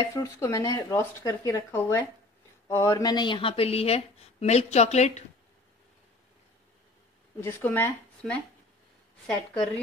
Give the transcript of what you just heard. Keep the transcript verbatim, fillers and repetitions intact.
Dry fruits को मैंने roast करके रखा हुआ है और मैंने यहाँ पे ली है मिल्क चॉकलेट, जिसको मैं इसमें सेट कर रही हूँ।